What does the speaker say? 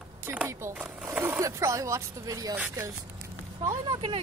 Two people that probably watch the videos, because probably not gonna.